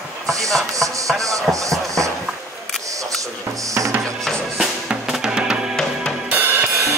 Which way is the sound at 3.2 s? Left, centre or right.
Right.